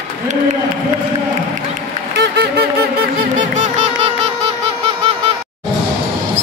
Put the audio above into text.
Elena Fessler.